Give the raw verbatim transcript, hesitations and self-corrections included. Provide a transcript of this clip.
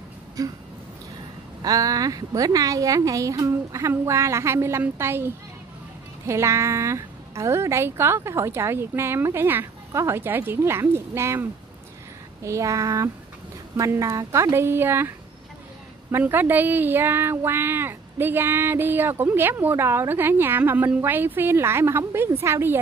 À, bữa nay ngày hôm, hôm qua là hai mươi lăm tây thì là ở đây có cái hội chợ Việt Nam á cả nhà, có hội chợ triển lãm Việt Nam. Thì à, mình có đi à, mình có đi à, qua đi ra đi à, cũng ghé mua đồ đó cả nhà, mà mình quay phim lại mà không biết làm sao đi về.